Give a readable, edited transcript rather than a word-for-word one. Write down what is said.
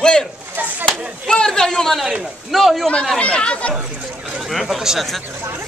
Where? Where the human animal? No human animal. בבקשה.